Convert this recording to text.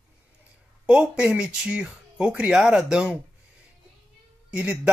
Ou permitir, ou criar Adão e lhe